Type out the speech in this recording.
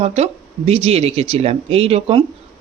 মতো ভিজিয়ে রেখেছিলাম। এই রকম।